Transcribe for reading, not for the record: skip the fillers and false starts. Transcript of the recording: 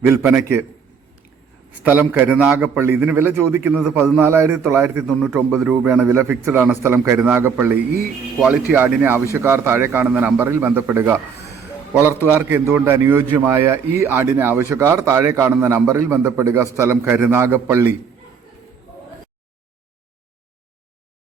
വിൽപ്പനയ്ക്ക്. സ്ഥലം കരുനാഗപ്പള്ളി. ഇതിന് വില ചോദിക്കുന്നത് 14,999 രൂപയാണ്. വില ഫിക്സഡ് ആണ്. സ്ഥലം കരുനാഗപ്പള്ളി. ഈ ക്വാളിറ്റി ആടിനെ ആവശ്യക്കാർ താഴെ കാണുന്ന നമ്പറിൽ ബന്ധപ്പെടുക. വളർത്തുകാർക്ക് എന്തുകൊണ്ട് അനുയോജ്യമായ ഈ ആടിനെ ആവശ്യക്കാർ താഴെ കാണുന്ന നമ്പറിൽ ബന്ധപ്പെടുക. സ്ഥലം കരുനാഗപ്പള്ളി.